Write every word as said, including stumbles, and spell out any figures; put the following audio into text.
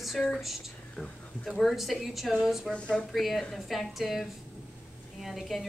Researched, the words that you chose were appropriate and effective. And again,